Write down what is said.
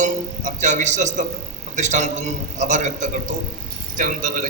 आमच्या विश्वस्त प्रतिष्ठानकडून आभार व्यक्त करतो. त्याच्यानंतर.